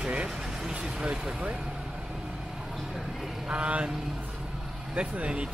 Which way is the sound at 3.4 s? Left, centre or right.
Right.